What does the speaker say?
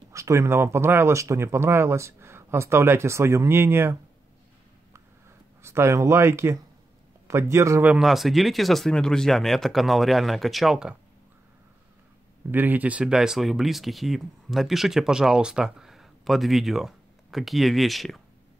Что именно вам понравилось, что не понравилось. Оставляйте свое мнение. Ставим лайки. Поддерживаем нас и делитесь со своими друзьями. Это канал «Реальная качалка». Берегите себя и своих близких. И напишите, пожалуйста, под видео, какие вещи.